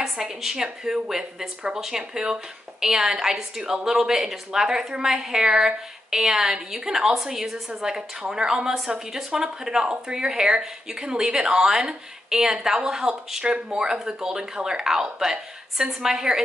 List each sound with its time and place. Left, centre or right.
0.0 s a woman's voice: centre